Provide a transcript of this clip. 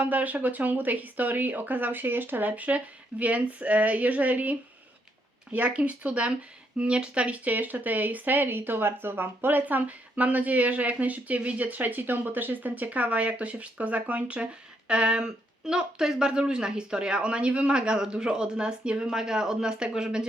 Dalszego ciągu tej historii okazał się jeszcze lepszy, więc jeżeli jakimś cudem nie czytaliście jeszcze tej serii, to bardzo Wam polecam. Mam nadzieję, że jak najszybciej wyjdzie trzeci tom, bo też jestem ciekawa, jak to się wszystko zakończy. No, to jest bardzo luźna historia. Ona nie wymaga za dużo od nas, nie wymaga od nas tego, że będziemy